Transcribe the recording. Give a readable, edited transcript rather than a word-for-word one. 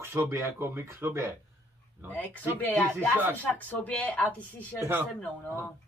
K sobě, jako my k sobě. No, ne, k sobě, já jsem šla k sobě a ty jsi šel se mnou, no.